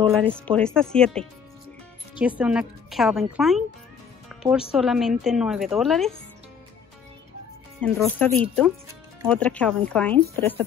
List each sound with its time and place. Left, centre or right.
0.1 s speech: centre
7.8 s speech: centre